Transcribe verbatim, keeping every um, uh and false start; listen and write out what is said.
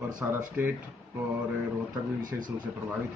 और सारा स्टेट और रोहतक भी विशेष रूप से प्रभावित।